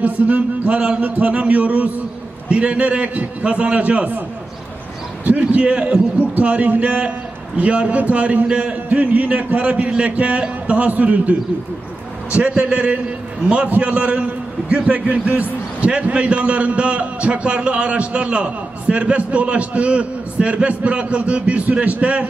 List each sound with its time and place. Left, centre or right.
0.0 s a man's voice: right
5.2 s a man's voice: right
12.4 s a man's voice: right